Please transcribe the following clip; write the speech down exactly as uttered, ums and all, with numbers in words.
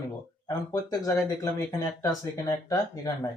নিব। এখন প্রত্যেক জায়গায় দেখলাম এখানে একটা আছে, এখানে একটা, এখানে নাই।